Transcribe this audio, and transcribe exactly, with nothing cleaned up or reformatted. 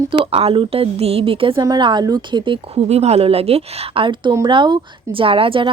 তো আলুটা দিই, because আমার আলু খেতে খুবই ভালো লাগে। আর তোমরাও যারা যারা।